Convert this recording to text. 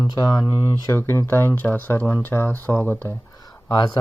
आणि शौकीनताईंच्या सर्वांच्या स्वागत आहे. आज.